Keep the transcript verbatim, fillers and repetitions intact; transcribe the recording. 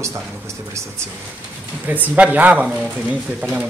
Costavano queste prestazioni? I prezzi variavano, ovviamente parliamo.